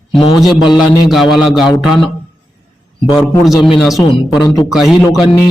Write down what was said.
मौजे बल्लाने गावाला गावठाण भरपूर जमीन असून परंतु काही लोकांनी.